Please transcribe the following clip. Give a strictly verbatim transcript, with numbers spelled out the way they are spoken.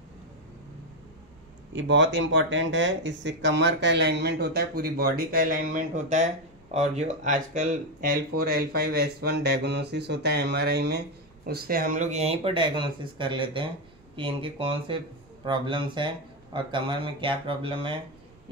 ये बहुत इंपॉर्टेंट है। इससे कमर का अलाइनमेंट होता है, पूरी बॉडी का अलाइनमेंट होता है। और जो आजकल L four L five S one diagnosis होता है M R I में, उससे हम लोग यहीं पर डायग्नोसिस कर लेते हैं कि इनके कौन से प्रॉब्लम्स हैं और कमर में क्या प्रॉब्लम है।